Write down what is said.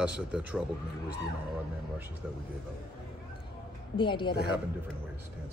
Facet that troubled me was the amount of odd man rushes that we gave up. The idea that They happen different ways to answer.